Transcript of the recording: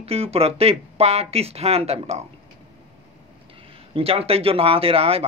គឺប្រទេសប៉ាគីស្ថានតែម្ដង។ អញ្ចឹងទិញយន្តហោះទៀតហើយ។